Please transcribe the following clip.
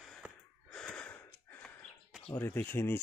और ये देखिए नीचे।